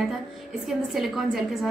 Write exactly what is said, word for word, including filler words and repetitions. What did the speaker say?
था। इसके अंदर सिलिकॉन जेल के साथ।